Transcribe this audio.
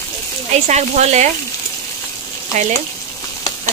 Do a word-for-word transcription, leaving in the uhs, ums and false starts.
ଏଇ ଶାଗ ଭଲ୍ ହେ ଖାଇଲେ।